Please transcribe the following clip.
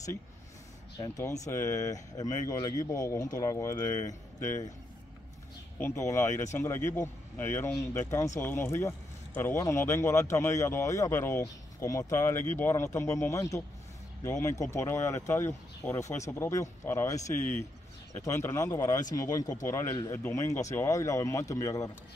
Sí. Entonces el médico del equipo, junto con la dirección del equipo, me dieron un descanso de unos días. Pero bueno, no tengo el alta médica todavía, pero como está el equipo ahora no está en buen momento, yo me incorporé hoy al estadio por esfuerzo propio para ver si estoy entrenando, para ver si me puedo incorporar el domingo a Ciudad Ávila o el martes en Villa Clara.